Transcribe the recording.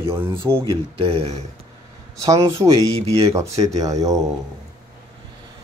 연속일 때 상수 AB의 값에 대하여.